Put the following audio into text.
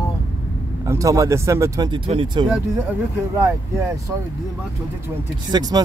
I'm talking about December 2022. Yeah, okay, right. Yeah, sorry, December 2022. 6 months.